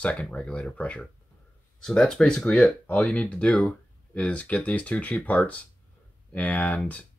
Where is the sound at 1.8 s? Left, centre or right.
Centre.